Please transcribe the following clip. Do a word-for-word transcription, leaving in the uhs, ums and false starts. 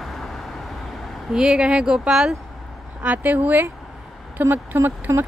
ये रहे गोपाल आते हुए, ठुमक ठुमक ठुमक।